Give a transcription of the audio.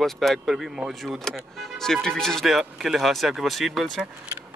पास back पर भी मौजूद है। सेफ्टी फीचर्स के लिहाज से आपके पास सीट बेल्ट्स हैं।